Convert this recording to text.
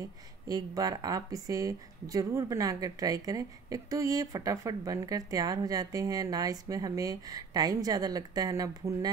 एक बार आप इसे ज़रूर बनाकर ट्राई करें। एक तो ये फटाफट बनकर तैयार हो जाते हैं, ना इसमें हमें टाइम ज़्यादा लगता है, ना भूनना।